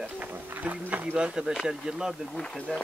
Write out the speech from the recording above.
Bilindiği gibi arkadaşlar yıllardır bu ülkede.